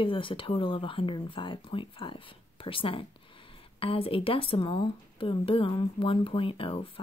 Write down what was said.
Gives us a total of 105.5%. As a decimal, boom, boom, 1.05.